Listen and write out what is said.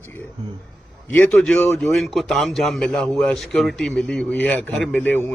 ये तो जो जो इनको ताम झाम मिला हुआ है, सिक्योरिटी मिली हुई है, घर मिले हुए।